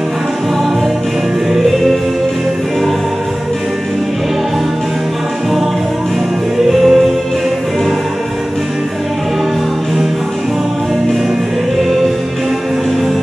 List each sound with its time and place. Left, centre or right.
6.7 s music: centre